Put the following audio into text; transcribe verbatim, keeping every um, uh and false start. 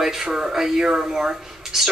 For a year or more.